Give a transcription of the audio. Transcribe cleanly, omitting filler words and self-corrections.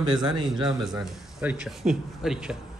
بزنه، اینجا هم بزنه. باریکلا باریکلا.